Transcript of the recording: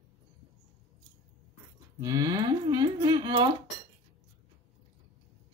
No.